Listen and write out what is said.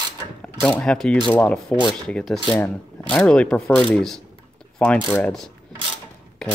I don't have to use a lot of force to get this in. And I really prefer these fine threads.